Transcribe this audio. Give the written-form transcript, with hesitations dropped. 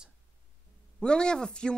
We only have a few